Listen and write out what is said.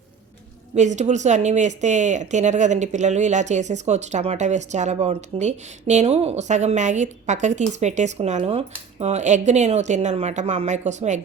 Vegetables అన్నీ వేస్తే తినరు కదండి పిల్లలు, ఇలా చేసేసుకోవచ్చు. టమాటా వేస్తే చాలా బాగుంటుంది. నేను సగం మ్యాగీ పక్కకి తీసి పెట్టేసుకున్నాను. ఎగ్ నేను తిన్నానమాట, మా అమ్మాయి కోసం ఎగ్.